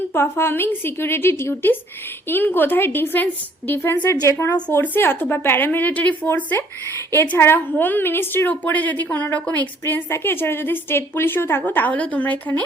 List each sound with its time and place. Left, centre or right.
0.1 s a woman's voice: left
4.1 s a woman's voice: left; by 12.6 s centre